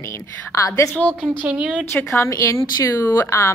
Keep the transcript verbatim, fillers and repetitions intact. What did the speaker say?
Uh, this will continue to come into um,